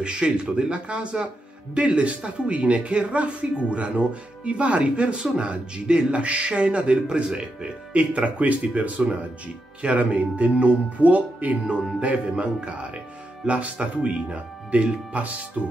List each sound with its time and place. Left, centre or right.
0.0 s a man's voice: right